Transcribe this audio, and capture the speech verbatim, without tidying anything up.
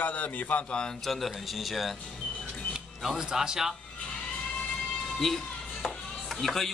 家的米饭团真的很新鲜。然后是炸虾，你你可以。